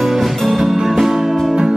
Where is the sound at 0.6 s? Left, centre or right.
Centre.